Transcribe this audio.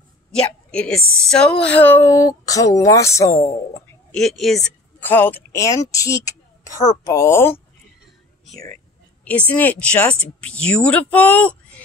Yep, it is Soho Colossal. It is called Antique Purple. Here, isn't it just beautiful?